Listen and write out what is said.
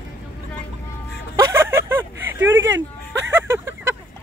Do it again.